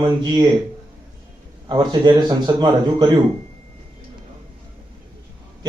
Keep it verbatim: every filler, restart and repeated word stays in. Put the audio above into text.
સીતારમણજીએ આ વર્ષે જ્યારે સંસદમાં રજૂ કર્યું.